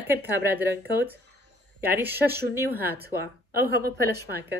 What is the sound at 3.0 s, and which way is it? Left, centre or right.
Speech, right.